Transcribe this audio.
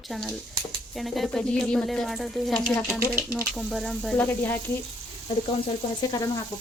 Channel. ಎಣ್ಗಾಯಿ ಬದ್ನಿಕಾಯಿ ಅದಕ್ಕೆ ಜೀರಿಗೆ ಮತ್ತು ಪಲ್ಯ ಮಾಡೋದು ಹೆಂಗೆ ಸಾಸ್ವೆ ಹಾಕಬೇಕು. ಅಂತಂದು ನೋಡ್ಕೊಂಬರೋಣ ಬರ್ರಿ. ಉಳ್ಳಾಗಡ್ಡಿ ಹಾಕಿ ಅದಕ್ಕೆ ಒಂದು ಸ್ವಲ್ಪ ಹಸಿ ಖಾರನೂ ಹಾಕ್ಬೇಕು.